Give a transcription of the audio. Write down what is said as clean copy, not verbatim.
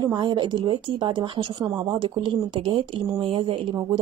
معايا بقى دلوقتي بعد ما إحنا شفنا مع بعض كل المنتجات المميزة اللي موجودة.